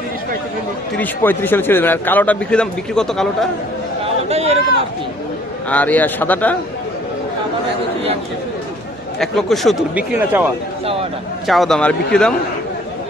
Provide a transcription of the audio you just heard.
30-35 হলে ছেড়ে দেবেন। আর কালোটা বিক্রি দাম, বিক্রি কত কালোটা? আর ইয়া সাদাটা 1,70,000। বিক্রি না চাওয়া? চাওয়া দাম। আর বিক্রি দাম?